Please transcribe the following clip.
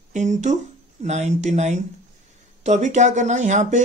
into 99। तो अभी क्या करना है, यहाँ पे।